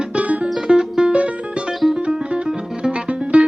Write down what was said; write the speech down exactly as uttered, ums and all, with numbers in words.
(no speech)